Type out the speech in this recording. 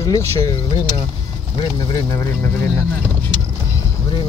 Легче время, время, время, время, время. Время.